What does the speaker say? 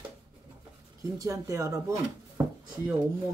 김치한테 여러분 지 온몸.